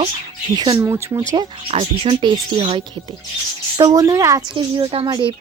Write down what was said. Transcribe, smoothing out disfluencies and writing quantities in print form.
ভীষণ মুচমুচে আর ভীষণ টেস্টি হয় খেতে। তো বন্ধুরা, আজকের ভিডিওটা আমার এই।